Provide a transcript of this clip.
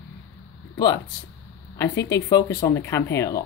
But I think they focus on the campaign a lot.